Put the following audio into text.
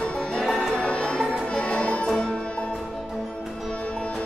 Now you can.